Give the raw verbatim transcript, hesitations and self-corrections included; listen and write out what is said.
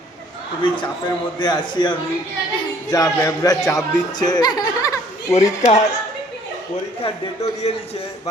খুবই চাপের মধ্যে আছি আমি, যা ম্যামরা চাপ দিচ্ছে, পরীক্ষার পরীক্ষার ডেটও দিয়ে দিচ্ছে।